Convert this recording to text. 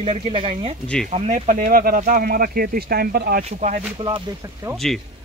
की लगाई है जी। हमने पलेवा करा था, हमारा खेत इस टाइम पर आ चुका है, बिल्कुल आप देख सकते हो जी।